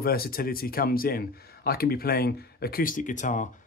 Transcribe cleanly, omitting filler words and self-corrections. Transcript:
Versatility comes in. I can be playing acoustic guitar.